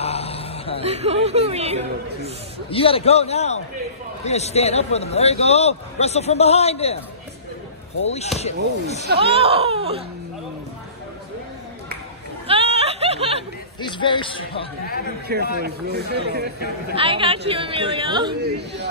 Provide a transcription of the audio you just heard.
You gotta go now. You're gonna stand up with him. There you go. Wrestle from behind him. Holy shit. Holy shit. Oh! He's very strong. Be careful, he's really strong. I got you, Emilio.